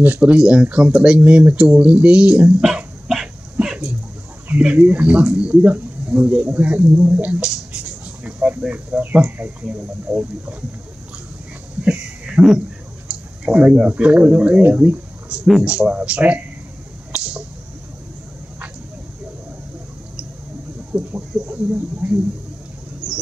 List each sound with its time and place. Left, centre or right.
0.2 s speech: centre
2.6 s dog: centre
4.5 s speech: right
11.8 s a sound: centre
13.5 s speech: centre
17.1 s squish: centre
20.9 s a sound: right
22.0 s speech: right